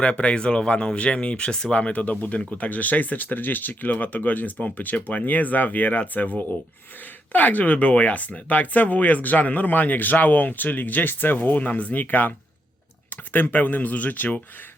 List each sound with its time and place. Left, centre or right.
0.0 s speech: left
1.7 s speech: left
13.3 s speech: left